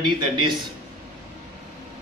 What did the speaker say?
تے ݙس۔